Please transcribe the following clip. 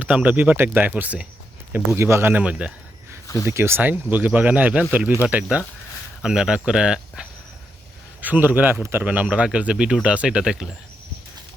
আমরা বিবাটেক দায় করছি এই বুগি বাগানের মধ্যে। যদি কেউ চাইন বুগি বাগানে আইবেন তাহলে বিবাটেক দা আপনারা করে সুন্দর করে আয় করতে পারবেন। আমরা আগের যে ভিডিওটা আছে এটা দেখলে।